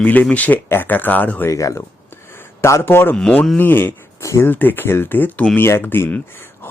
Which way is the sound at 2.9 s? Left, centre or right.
Left.